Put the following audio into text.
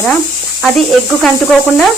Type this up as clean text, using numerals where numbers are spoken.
అది ఎగ్గు కంటుకోకుండా.